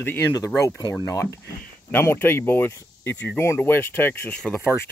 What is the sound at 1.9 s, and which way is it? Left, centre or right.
Speech, left.